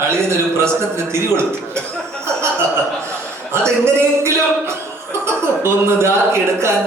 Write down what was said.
അളിയനൊരു പ്രശ്നത്തിന് തിരികൊളുത്തി. അതെങ്ങനെയെങ്കിലും ഒന്ന് ഇതാക്കി എടുക്കാൻ.